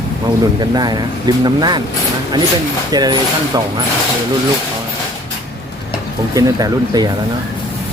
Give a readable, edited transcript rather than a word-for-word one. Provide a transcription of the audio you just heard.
มาอุดหนุนกันได้นะ ริมน้ำน่านนะอันนี้เป็น generation 2นะคือรุ่นลูกเขานะ ผมกินตั้งแต่รุ่นเตี่ยแล้วเนาะ